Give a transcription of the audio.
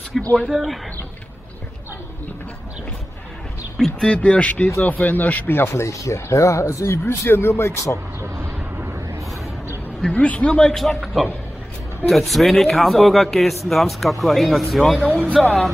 Gebäude. Bitte, der steht auf einer Sperrfläche. Ja, also ich will es ja nur mal gesagt haben. Ich will es nur mal gesagt haben. Der zu wenig Hamburger gegessen, da haben sie keine Koordination. Wenn unser